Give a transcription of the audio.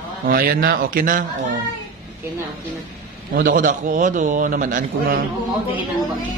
Oh, ayan na, okay na. Oh. Okay na, okay na. Oh, dako dako oh, do naman ko nga. Oo, mao din ang.